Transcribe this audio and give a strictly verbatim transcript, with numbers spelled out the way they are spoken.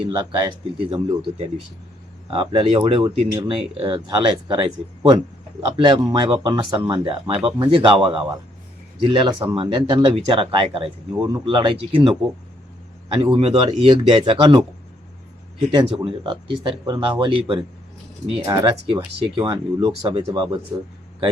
तीन लाख काय असतील ते जमले होते त्या दिवशी. आपल्याला एवढ्यावरती निर्णय अ, झालायच करायचे, पण आपल्या मायबापांना सन्मान द्या. मायबाप म्हणजे गावागावाला, जिल्ह्याला सन्मान द्या आणि त्यांना विचारा काय करायचं, निवडणूक लढायची की नको आणि उमेदवार एक द्यायचा का नको, हे त्यांच्याकडून येतात. तीस तारखेपर्यंत अहवाल येईपर्यंत मी अ, राजकीय भाष्य किंवा लोकसभेच्या बाबतचं काही.